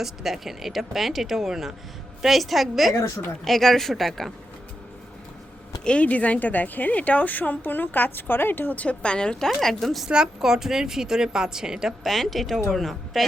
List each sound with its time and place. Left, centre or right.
0.0 s a woman's voice: centre
5.8 s speech: left
6.1 s a woman's voice: left
8.7 s a woman's voice: left
9.5 s speech: centre
10.1 s a woman's voice: centre
12.0 s speech: centre